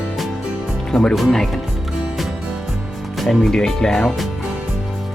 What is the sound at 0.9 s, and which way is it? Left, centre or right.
Speech, centre.